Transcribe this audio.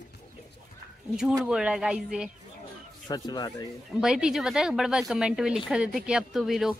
झूठ बोल रहा है गाइस ये। सच बात है ये। भाई थी जो पता है बड़े बड़े कमेंट में लिखा देते कि अब तो भी रोक।